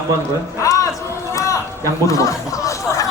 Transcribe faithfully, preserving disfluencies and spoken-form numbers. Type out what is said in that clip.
양보하는 거야? 양보는 없어.